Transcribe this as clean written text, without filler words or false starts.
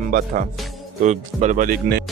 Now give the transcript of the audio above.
लंबा था। तो बर्बरीक ने।